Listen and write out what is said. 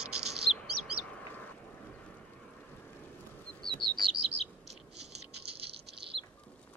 (no speech)